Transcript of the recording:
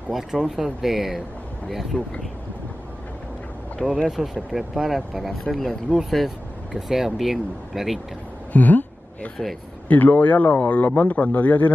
4 onzas de azufre. Todo eso se prepara para hacer las luces que sean bien claritas. Eso es. Y luego ya lo mando cuando ya tiene.